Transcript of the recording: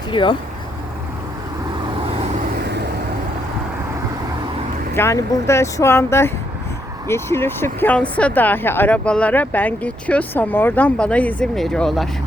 Bekliyor. Yani burada şu anda yeşil ışık yansa dahi arabalara ben geçiyorsam oradan bana izin veriyorlar.